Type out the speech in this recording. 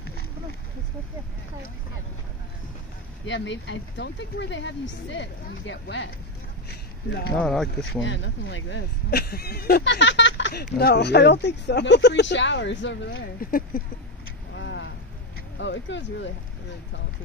Come on, let's go up here. Yeah, maybe I don't think where they have you sit, you get wet. No. No, I like this one. Yeah, nothing like this. No, I don't think so. No free showers over there. Wow. Oh, it goes really, really tall too.